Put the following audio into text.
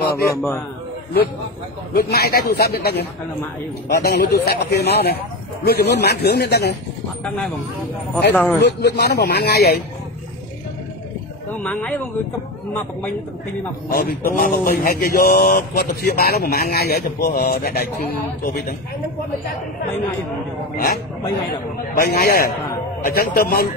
បាទ លួចម៉ាក់តែទូរស័ព្ទមានដឹងទេ? ដឹងម៉ាក់អីបង បាទ ដឹងលួចទូរស័ព្ទរបស់គេមកណា លួចចំនួនប៉ុន្មានគ្រឿងមានដឹងទេ? អត់ដឹងដែរបង អត់ដឹង។ លួចមកហ្នឹងប្រហែលថ្ងៃហើយ? ទៅមួយថ្ងៃបង គឺទៅមកបមិញ ទៅទីមក អូ ពីទៅមកបមិញហើយ គេយកគាត់ទៅព្យាបាលប្រហែលថ្ងៃហើយ ចំពោះអ្នកដែលឈឺកូវីដហ្នឹង? 3ថ្ងៃបង។ ហ៎? 3ថ្ងៃដែរ 3ថ្ងៃហើយ។ អញ្ចឹងទៅមក។